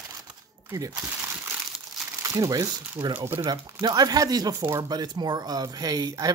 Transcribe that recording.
You do. Anyways, we're going to open it up. Now, I've had these before, but it's more of, hey, I